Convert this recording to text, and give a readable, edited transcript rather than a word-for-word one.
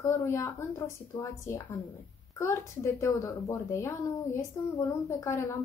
Căruia într-o situație anume. Kurt de Teodor Bordeianu este un volum pe care l-am